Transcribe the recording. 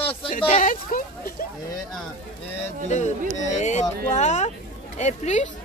سعداتكم. Et 1, et 2, et 3. Et plus.